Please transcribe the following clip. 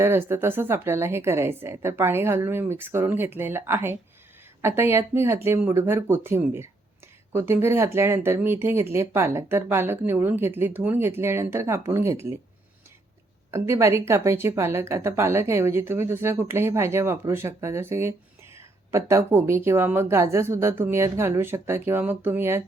असतं तसंच आपल्याला हे करायचं आहे. तर पाणी घालून मी मिक्स करून घेतलेलं आहे. आता यात मी घातले मुठभर कोथिंबीर. कोथिंबीर घातल्यानंतर मी इथे घेतली पालक. तर पालक निवडून घेतली, धुवून घेतली आणि नंतर कापून घेतली. अगदी बारीक कापायची पालक. आता पालकऐवजी तुम्ही दुसऱ्या कुठल्याही भाज्या वापरू शकता, जसे की पत्ताकोबी किंवा मग गाजरसुद्धा तुम्ही यात घालू शकता किंवा मग तुम्ही यात.